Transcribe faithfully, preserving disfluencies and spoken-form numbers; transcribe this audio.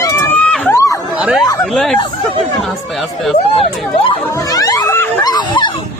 আরে রিল্যাক্স, আস্তে আস্তে আস্তে, ভয় নেই, ভয় নেই।